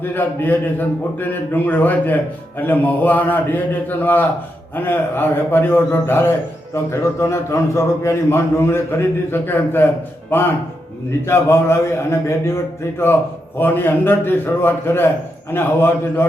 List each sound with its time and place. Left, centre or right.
0.0 s a man's voice: left